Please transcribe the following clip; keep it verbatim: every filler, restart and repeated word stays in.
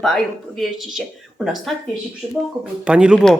Pająk powiesi się. U nas tak wiesi przy boku, bo Pani Lubo,